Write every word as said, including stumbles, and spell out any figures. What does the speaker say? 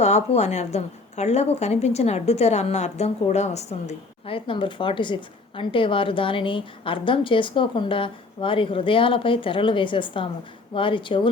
ఆపు అని అర్థం. కళ్లకు కనిపించని అడ్డుతెర అన్న అర్థం కూడా వస్తుంది. ఆయత్ number forty six. అంటే వారు దానిని అర్థం చేసుకోకుండా వారి హృదయాలపై తెరలు వేసేస్తాము. వారి చెవుల.